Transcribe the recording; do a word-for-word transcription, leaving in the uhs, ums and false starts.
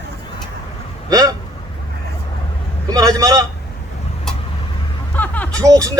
어? 그 말 하지 마라. 주옥순.